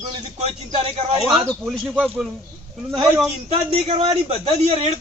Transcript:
કોઈ ચિંતા નહીં કરવાની. આ તો પોલીસની કોઈ પેલું નહીં. કોઈ ચિંતા જ નહીં કરવાની, બધાની રેડ.